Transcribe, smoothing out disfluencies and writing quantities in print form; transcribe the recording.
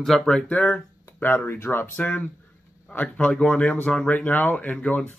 Up right there, battery drops in. I could probably go on Amazon right now and go and